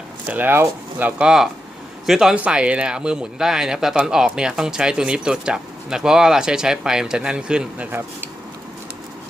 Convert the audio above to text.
เสร็จแล้วเราก็ คือตอนใส่เนี่ยมือหมุนได้นะครับ แต่ตอนออกเนี่ยต้องใช้ตัวนี้ตัวจับนะเพราะว่าเราใช้ไปมันจะแน่นขึ้นนะครับ